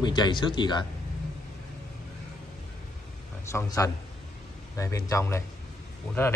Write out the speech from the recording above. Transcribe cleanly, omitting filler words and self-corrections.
Bị chảy xước gì cả. Son sần. Đây bên trong này cũng rất là đẹp.